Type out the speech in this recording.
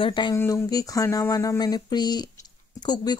Time लूँगी। खाना वाना मैंने प्री कुक भी।